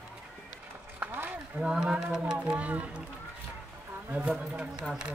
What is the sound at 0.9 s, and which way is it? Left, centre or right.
Run, right.